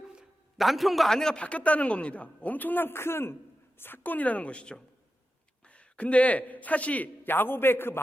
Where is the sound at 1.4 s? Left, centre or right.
Left.